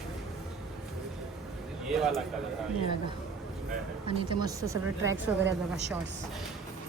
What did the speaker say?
ये वाला कलर. हे बघा, आणि इथे मस्त सगळं ट्रॅक्स वगैरे आहेत बघा, शॉर्ट्स.